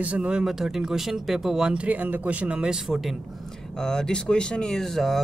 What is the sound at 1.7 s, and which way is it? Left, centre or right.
Speech, right.